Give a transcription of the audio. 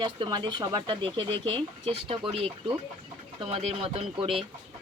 তোমাদের সবারটা দেখে দেখে চেষ্টা করি একটু তোমাদের মতন করে।